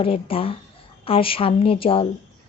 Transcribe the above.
দা আর সামনে জল।